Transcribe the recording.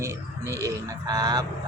นี่เองนะครับ